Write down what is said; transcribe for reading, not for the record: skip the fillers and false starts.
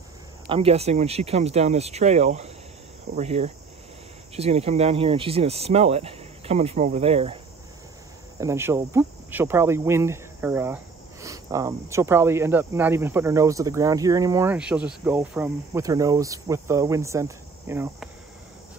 I'm guessing when she comes down this trail over here, she's gonna come down here and she's gonna smell it coming from over there. And then she'll probably wind, or she'll probably end up not even putting her nose to the ground here anymore, and she'll just go from with her nose with the wind scent, you know.